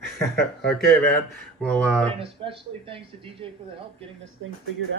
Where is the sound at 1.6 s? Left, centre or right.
Centre.